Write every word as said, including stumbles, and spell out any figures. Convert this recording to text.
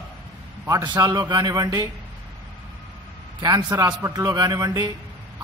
పాఠశాలలో కానివ్వండి, క్యాన్సర్ హాస్పిటల్లో కానివ్వండి.